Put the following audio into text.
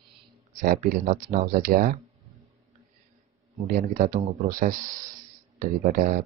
Saya pilih not now saja. Kemudian kita tunggu proses daripada.